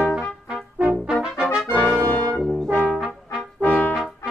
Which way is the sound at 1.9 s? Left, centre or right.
Left.